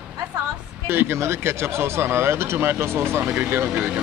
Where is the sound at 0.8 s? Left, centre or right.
Right.